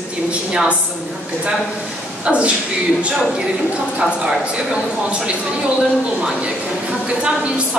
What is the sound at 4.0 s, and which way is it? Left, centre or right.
Speech, centre.